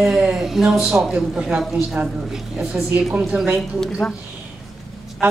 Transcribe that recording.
Não só pelo papel que tem estado a fazer, como também porque